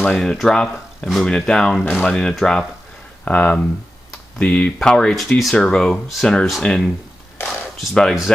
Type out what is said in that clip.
Letting it drop and moving it down and letting it drop. The PowerHD servo centers in just about